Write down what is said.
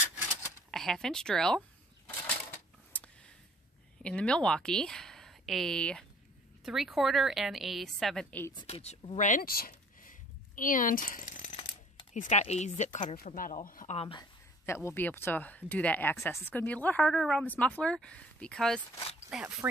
A half-inch drill in the Milwaukee, a 3/4 and a 7/8 inch wrench, and he's got a zip cutter for metal that will be able to do that access. It's going to be a little harder around this muffler because that